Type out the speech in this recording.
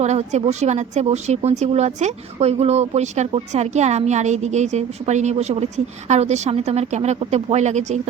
ওরা হচ্ছে বড়শি বানাচ্ছে, বড়শির কঞ্চিগুলো আছে ওইগুলো পরিষ্কার করছে আর কি। আর আমি আর এইদিকে এই যে সুপারি নিয়ে বসে পড়েছি। আর ওদের সামনে তো আমার ক্যামেরা করতে ভয় লাগে, যেহেতু।